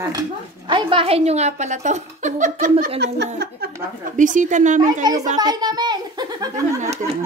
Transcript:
Ay, bahay nyo nga pala to. Huwag kang mag-alala. Bisita namin kayo. Ay, kayo sa bahay Bakit? namin. Ganyan natin.